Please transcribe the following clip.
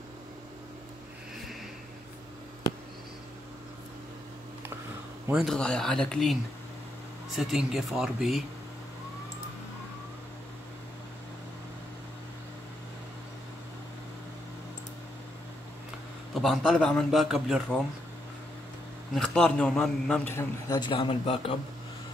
ونضغط على clean setting FRP. طبعا طلب عمل backup لل ROM، نختار no، ما نحتاج لعمل backup.